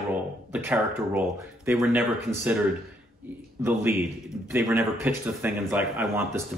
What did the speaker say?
Role, the character role. They were never considered the lead. They were never pitched a thing and like, I want this to